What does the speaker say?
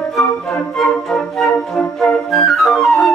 (no speech)